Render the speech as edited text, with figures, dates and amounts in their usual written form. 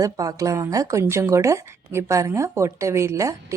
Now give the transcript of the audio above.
பார்க்கலாம் வாங்க. கொஞ்சம் கூட இங்கே பாருங்கள், ஒட்டவே இல்லை.